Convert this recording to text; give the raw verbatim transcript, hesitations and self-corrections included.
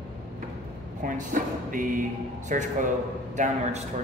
Points the search coil downwards towards.